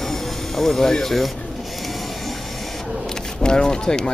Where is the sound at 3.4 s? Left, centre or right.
Left.